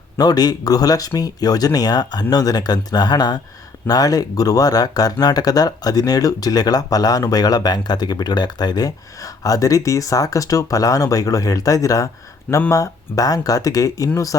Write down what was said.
ನೋಡಿ, ಗೃಹಲಕ್ಷ್ಮಿ ಯೋಜನೆಯ 11ನೇ ಕಂತಿನ ಹಣ ನಾಳೆ ಗುರುವಾರ ಕರ್ನಾಟಕದ 17 ಜಿಲ್ಲೆಗಳ ಫಲಾನುಭವಿಗಳ ಬ್ಯಾಂಕ್ ಖಾತೆಗೆ ಬಿಡುಗಡೆ ಆಗ್ತಾ ಇದೆ. ಅದೇ ರೀತಿ ಸಾಕಷ್ಟು ಫಲಾನುಭವಿಗಳು ಹೇಳ್ತಾ ಇದ್ದೀರಾ, ನಮ್ಮ ಬ್ಯಾಂಕ್ ಖಾತೆಗೆ ಇನ್ನೂ ಸಹ.